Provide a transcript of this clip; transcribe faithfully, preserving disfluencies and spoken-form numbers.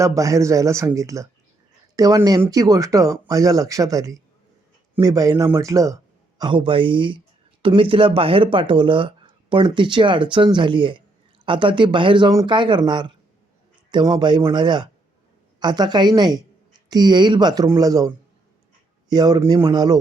बाहेर जायला सांगितलं. तेव्हा नेमकी गोष्ट माझ्या लक्षात आली. मी बाईंना म्हटलं, अहो बाई, तुम्ही तिला बाहेर पाठवलं, पण तिची अडचण झाली आहे. आता ती बाहेर जाऊन काय करणार? तेव्हा बाई म्हणाल्या, आता काही नाही, ती येईल बाथरूमला जाऊन. यावर मी म्हणालो.